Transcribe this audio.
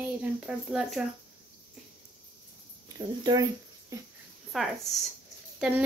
Emperor Bloodra during farts. The